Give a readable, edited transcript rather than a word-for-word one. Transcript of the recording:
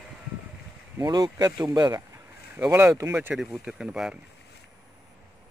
முழுக்க தும்பை தான். எவ்வளோ தும்பை செடி பூத்திருக்குன்னு பாருங்கள்.